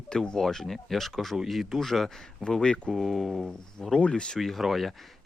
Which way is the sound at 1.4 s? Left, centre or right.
Centre.